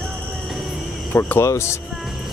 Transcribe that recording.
We're close.